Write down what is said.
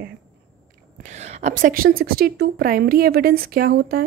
है। अब section 62 primary evidence क्या होता है?